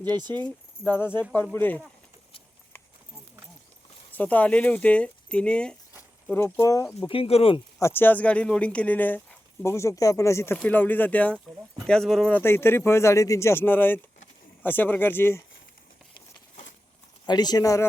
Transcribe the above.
जयसिंग दादासाहेब पाडपुडे स्वतः आलेले होते. तिने रोपं बुकिंग करून आजची आज गाडी लोडिंग केलेली आहे. बघू शकतो आपण, अशी थप्पी लावली जात्या. त्याचबरोबर आता इतरही फळझाडे त्यांची असणार आहेत अशा प्रकारची. 250 नारळ.